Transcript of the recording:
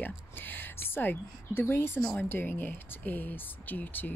So the reason I'm doing it is due to